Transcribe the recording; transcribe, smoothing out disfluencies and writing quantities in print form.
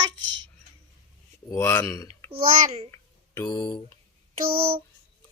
One. One. Two. Two.